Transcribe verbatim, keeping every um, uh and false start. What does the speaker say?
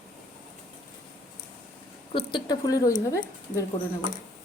প্রত্যেকটা ফুলের ওইভাবে বের করে নেব।